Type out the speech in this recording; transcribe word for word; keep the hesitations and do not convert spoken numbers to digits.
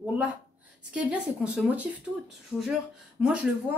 والله. Ce qui est bien, c'est qu'on se motive toutes, je vous jure. Moi, je le vois.